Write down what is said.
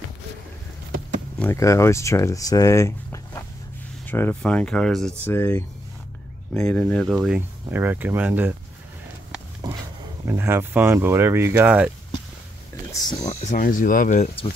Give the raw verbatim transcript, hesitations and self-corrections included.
Like I always try to say, try to find cars that say made in Italy. I recommend it. And have fun, but whatever you got, it's as long as you love it, it's what's